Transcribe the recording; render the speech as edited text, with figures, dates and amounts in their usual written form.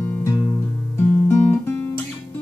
(no speech)